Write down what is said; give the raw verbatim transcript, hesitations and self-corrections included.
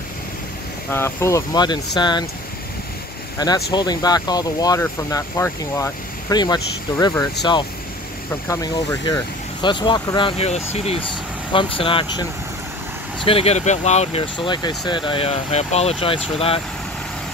Uh, full of mud and sand, and that's holding back all the water from that parking lot, pretty much the river itself, from coming over here. So let's walk around here, let's see these pumps in action. It's gonna get a bit loud here, so like I said, I, uh, I apologize for that.